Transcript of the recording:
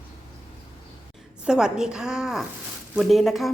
สวัสดีค่ะ วันนี้นะคะ